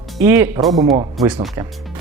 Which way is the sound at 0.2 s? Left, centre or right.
Centre.